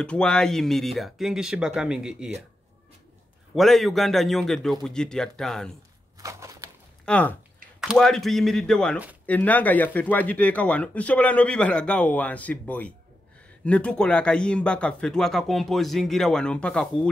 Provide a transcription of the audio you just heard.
Twayimirira King Shiba coming here. Wala Uganda nyongedde okugitya ttaano. Twali tuyimiridde wano, ennanga yaffe twagiteeka wano, nsobola nobibalagawo wansi boy, ne tukola akayimba kaffe, twakakompozingira wano mpaka ku.